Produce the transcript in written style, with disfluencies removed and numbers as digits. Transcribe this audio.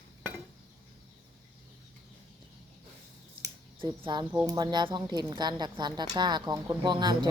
สืบสานภูมิปัญญาท้องถิ่นการดักสานตะกร้าของคุณพ่อง่าม